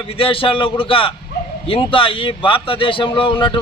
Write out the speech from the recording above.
విదేశాల్లో కూడా ఇంత ఈ భారతదేశంలో ఉన్నటువంటి.